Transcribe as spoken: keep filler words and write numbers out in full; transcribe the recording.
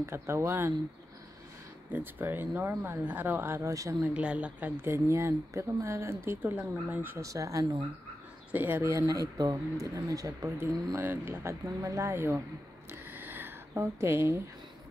Katawan. That's very normal. Araw-araw siyang naglalakad ganyan. Pero dito lang naman siya sa ano, sa area na ito. Hindi naman siya pwedeng maglakad ng malayo. Okay.